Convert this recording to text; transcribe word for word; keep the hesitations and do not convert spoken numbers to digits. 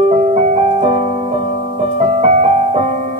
(no speech)